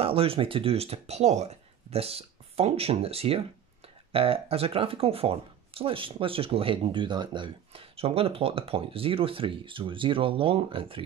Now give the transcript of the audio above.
That allows me to do is to plot this function that's here as a graphical form. So let's just go ahead and do that now. So I'm going to plot the point 0, 3, so 0 along and 3.